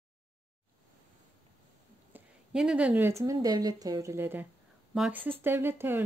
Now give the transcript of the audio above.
Yeniden üretimin devlet teorileri. Marksist devlet teorileri.